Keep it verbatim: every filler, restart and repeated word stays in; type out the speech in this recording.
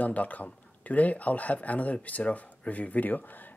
Dot com. Today I'll have another episode of review video.